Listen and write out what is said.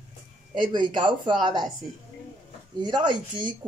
Ebo ika ufọk Abasi. Idʌhọ itie.